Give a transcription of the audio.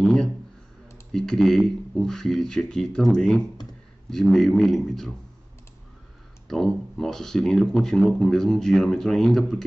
E criei um fillet aqui também de meio milímetro. Então, nosso cilindro continua com o mesmo diâmetro ainda, porque